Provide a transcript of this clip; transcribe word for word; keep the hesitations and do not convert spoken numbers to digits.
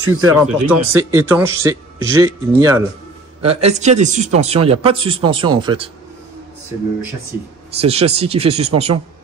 Super important, c'est étanche, c'est génial. Euh, est-ce qu'il y a des suspensions? Il n'y a pas de suspension en fait. C'est le châssis. C'est le châssis qui fait suspension?